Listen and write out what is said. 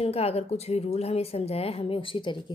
का अगर कुछ भी रूल हमें समझाया, हमें उसी तरीके।